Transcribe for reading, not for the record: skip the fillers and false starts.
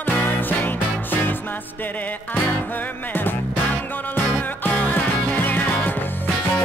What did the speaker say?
On a chain. She's my steady, I'm her man. I'm gonna love her all I can.